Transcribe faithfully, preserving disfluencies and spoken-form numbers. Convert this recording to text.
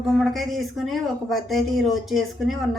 గుమ్మడికాయ తీసుకుని ఒక బద్ద అయితే ఈ రోజు చేసుకుని ఉన్న.